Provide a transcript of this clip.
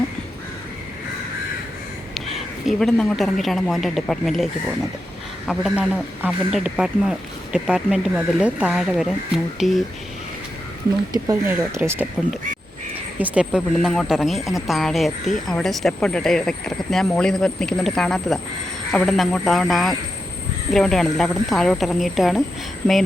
ഇവിടെ നിന്ന് അങ്ങോട്ട് ഇറങ്ങിയിട്ടാണ് മോന്റെ ഡിപ്പാർട്ട്മെൻറ്റിലേക്ക് പോകുന്നത്. അവിടെ നിന്നാണ് അവന്റെ ഡിപ്പാർട്ട്മെൻറ്റ് മുതൽ താഴെ വരെ 117 അത്രയും സ്റ്റെപ്പുണ്ട്. ഈ സ്റ്റെപ്പ് ഇവിടുന്ന് അങ്ങോട്ട് ഇറങ്ങി അങ്ങ് താഴെ എത്തി. അവിടെ സ്റ്റെപ്പുണ്ട് കേട്ടോ. ഇറക്കത്തിന് ഞാൻ മുകളിൽ നിൽക്കുന്നുണ്ട്, കാണാത്തതാണ്. അവിടെ നിന്ന് അങ്ങോട്ട് അതുകൊണ്ട് ആ ഗ്രൗണ്ട് കാണുന്നില്ല. അവിടെ നിന്ന് താഴോട്ട് ഇറങ്ങിയിട്ടാണ് മെയിൻ.